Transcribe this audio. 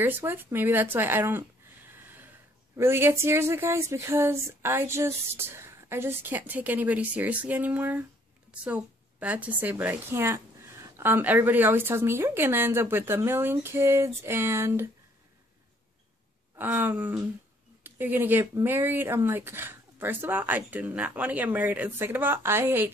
With. Maybe that's why I don't really get serious with guys, because I just can't take anybody seriously anymore. It's so bad to say, but I can't. Everybody always tells me, you're gonna end up with a million kids and you're gonna get married. I'm like, first of all, I do not want to get married, and second of all, I hate